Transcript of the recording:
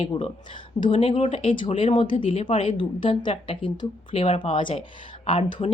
গুঁড়ো। ধনে গুঁড়োটা এই ঝোলের মধ্যে দিলে পরে দুর্দান্ত একটা কিন্তু ফ্লেভার পাওয়া যায়। আর ধনে।